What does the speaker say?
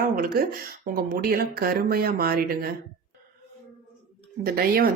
உங்களுக்கு உங்கள் முடியெல்லாம் கருமையாக மாறிடுங்க. இந்த டையை.